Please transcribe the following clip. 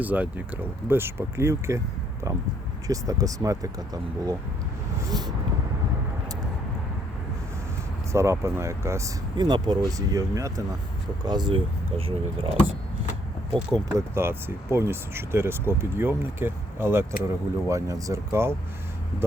Заднє крило. Без шпаклівки, там чиста косметика там було. Царапина якась. І на порозі є вм'ятина, показую, кажу відразу. По комплектації повністю 4 склопідйомники, електрорегулювання дзеркал.